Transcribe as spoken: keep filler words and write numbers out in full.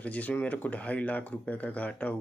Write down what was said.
जिसमें मेरे को ढाई लाख रुपए का घाटा हुआ।